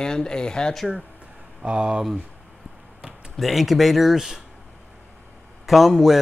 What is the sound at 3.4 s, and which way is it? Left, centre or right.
Speech, centre.